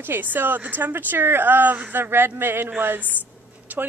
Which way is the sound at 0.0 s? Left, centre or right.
Right.